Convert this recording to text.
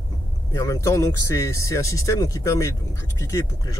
Et en même temps, donc c'est un système donc, qui permet, donc, je vais expliquer pour que les gens